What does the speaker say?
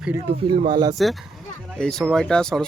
Feel two feel মাল আসে। এই সময়টা।